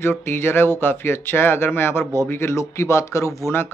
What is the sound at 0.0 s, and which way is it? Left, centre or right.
Speech, left.